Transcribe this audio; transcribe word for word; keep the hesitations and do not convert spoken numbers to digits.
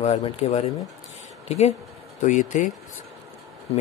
Environment के बारे में, ठीक है। तो ये थे।